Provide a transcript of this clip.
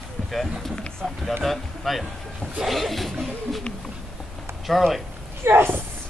Okay? You got that? Not yet. Charlie. Yes!